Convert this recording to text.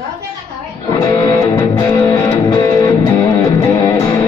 (no speech)